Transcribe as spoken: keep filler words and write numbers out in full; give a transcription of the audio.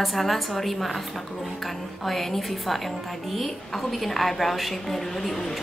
Salah, sorry, maaf, maklumkan. Oh ya, ini Viva yang tadi. Aku bikin eyebrow shape-nya dulu di ujung.